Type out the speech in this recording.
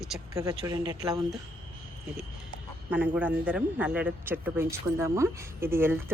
చక్కగా చూడండి ఎట్లా ఉందో. ఇది మనం కూడా అందరం నల్లేరు చెట్టు పెంచుకుందాము. ఇది హెల్త్.